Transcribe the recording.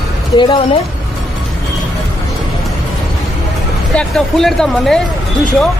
তো এটা মানে একটা ফুলের দাম মানে 200।